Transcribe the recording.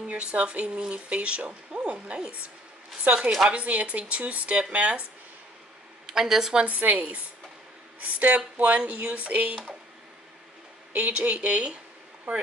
Yourself a mini facial. Oh, nice. So, okay, obviously it's a two-step mask. And this one says, step one, use a HAA or